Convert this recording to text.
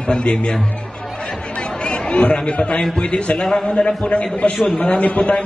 Pandemya. Marami pa tayong pwede. Sa larangan na lang po ng edukasyon, marami po tayong